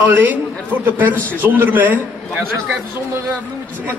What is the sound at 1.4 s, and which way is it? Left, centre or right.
A man's voice, right.